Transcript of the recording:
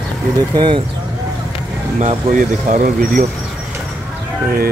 ये देखें, मैं आपको ये दिखा रहा हूँ वीडियो।